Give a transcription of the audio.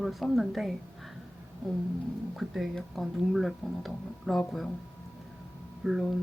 썼는데 그때 약간 눈물 날 뻔하더라고요. 물론.